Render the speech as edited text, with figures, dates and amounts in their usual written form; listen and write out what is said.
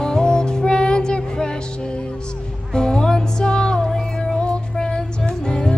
Old friends are precious, but once all your old friends were new.